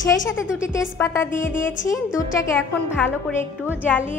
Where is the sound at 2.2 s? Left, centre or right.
Centre.